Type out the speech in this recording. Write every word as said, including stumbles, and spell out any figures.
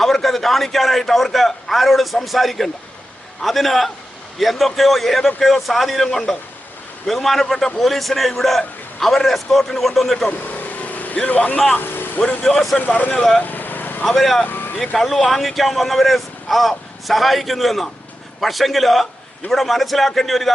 അവർക്കത് കാണിക്കാനായിട്ട് അവർക്ക് ആരോടും സംസാരിക്കണ്ട. അതിന് എന്തൊക്കെയോ ഏതൊക്കെയോ സ്വാധീനം കൊണ്ട് ബഹുമാനപ്പെട്ട പോലീസിനെ ഇവിടെ അവരുടെ എസ്കോർട്ടിന് കൊണ്ടുവന്നിട്ടുണ്ട്. ഇതിൽ വന്ന ഒരു ഉദ്യോഗസ്ഥൻ പറഞ്ഞത് അവര് ഈ കള്ളു വാങ്ങിക്കാൻ വന്നവരെ ആ, സഹായിക്കുന്നു എന്നാണ്. പക്ഷെങ്കിൽ ഇവിടെ മനസ്സിലാക്കേണ്ട ഒരു.